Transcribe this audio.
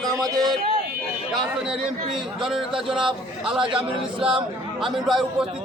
আমাদের আসনের এমপি জননেতা জনাব আলহাজ আমিনুল ইসলাম আমিন ভাই উপস্থিত।